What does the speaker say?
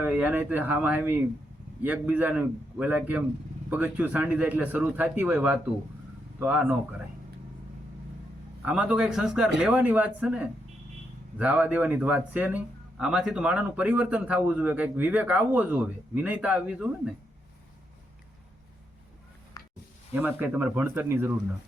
એને તો હામાં હામી એકબીજાને ઓલા કેમ પગથિયું સાંડી જાય એટલે શરૂ થતી હોય વાતો, તો આ ન કરાય. આમાં તો કંઈક સંસ્કાર લેવાની વાત છે ને, જાવા દેવાની તો વાત છે નહીં. આમાંથી તો માણસનું પરિવર્તન થવું જોઈએ, કંઈક વિવેક આવવો જોઈએ, વિનયતા આવવી જોઈએ ને. એમાં જ કંઈ તમારે ભણતરની જરૂર ન.